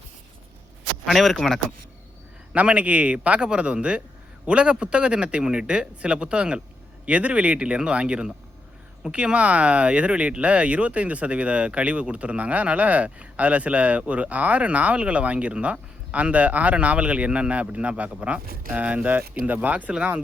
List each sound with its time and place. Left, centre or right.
1.0 s speech: centre
2.5 s speech: right